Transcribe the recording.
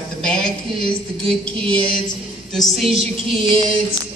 The bad kids, the good kids, the seizure kids.